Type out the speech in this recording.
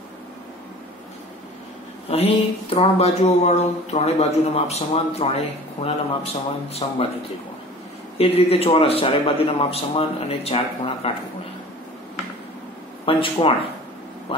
અહીં ત્રણ બાજુઓ વાળો, ત્રણેય બાજુના માપ સમાન, ત્રણેય ખૂણાના માપ સમાન, સમબાજુ ત્રિકોણ. એ જ રીતે ચોરસ, ચારે બાજુના માપ સમાન અને ચાર ખૂણા કાટખૂણા. પંચકોણ.